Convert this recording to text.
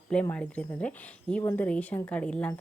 Apply ಮಾಡಿದ್ರಿ ಅಂತಂದರೆ ಈ ಒಂದು ರೇಷನ್ ಕಾರ್ಡ್ ಇಲ್ಲ ಅಂತ.